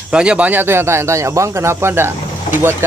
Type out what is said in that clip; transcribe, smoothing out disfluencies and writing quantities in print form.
Soalnya banyak tuh yang tanya-tanya, "Bang, kenapa ndak dibuatkan